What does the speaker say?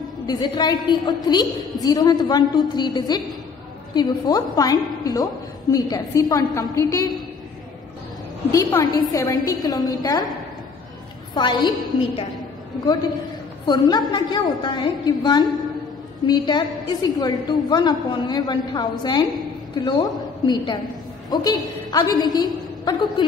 Digit right की और 3 0 है तो 1 2 3 digit before point kilometre. C point completed. D point is 70 kilometre 5 metre. Good. Formula अपना क्या होता है कि 1 metre is equal to 1 upon में 1000 किलोमीटर। ओके, अभी देखिए पर को।